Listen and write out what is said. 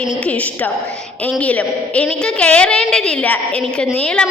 എനിക്ക് ഇഷ്ടം. എങ്കിലും എനിക്ക് കയറേണ്ടതില്ല. എനിക്ക് നീളം.